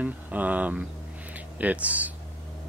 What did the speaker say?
It's